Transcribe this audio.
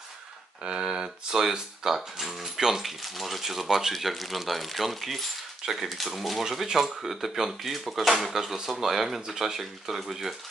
Co jest tak, pionki. Możecie zobaczyć, jak wyglądają pionki. Czekaj, Wiktor, może wyciąg te pionki, pokażemy każdy osobno, a ja w międzyczasie, jak Wiktorek będzie